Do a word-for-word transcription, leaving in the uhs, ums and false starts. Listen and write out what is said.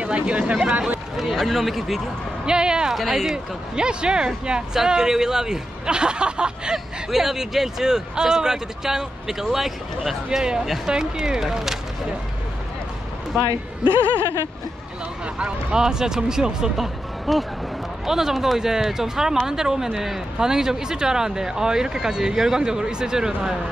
Like your family. Are you not making video? Yeah, yeah. I Can I do. Come? Yeah, sure. Yeah. South Korea, we love you. We love you, Jen, too. Oh. Subscribe to the channel, make a like. Yeah, yeah. Yeah. Thank you. Yeah. Bye. 아, 진짜 정신 없었다. 어. 어느 정도 이제 좀 사람 많은 데로 오면은 반응이 좀 있을 줄 알았는데 아, 이렇게까지 열광적으로 있을 줄은. 아,